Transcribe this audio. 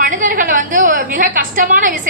மனிதர்கள் வந்து மிக கஷ்டமான விஷயம்.